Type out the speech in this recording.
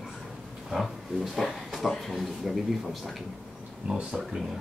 Huh? It will stop from the baby from sucking. No suckling.